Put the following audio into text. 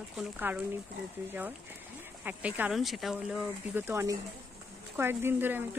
কোনো কারণ নেই পুজো দিতে যাওয়ার। একটাই কারণ, সেটা হলো বিগত অনেক কয়েকদিন ধরে আমি একটু